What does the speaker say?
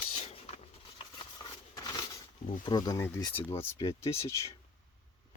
Був проданий 225 тисяч.